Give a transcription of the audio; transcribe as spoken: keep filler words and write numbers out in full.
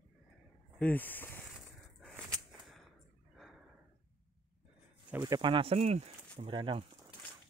His. Saya udah panasan, berandang.